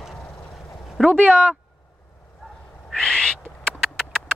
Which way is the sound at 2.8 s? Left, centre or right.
Centre.